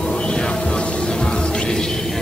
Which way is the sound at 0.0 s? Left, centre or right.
Left.